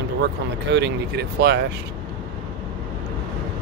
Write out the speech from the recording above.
To work on the coating to get it flashed.